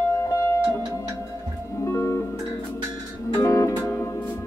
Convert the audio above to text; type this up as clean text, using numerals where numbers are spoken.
(no speech)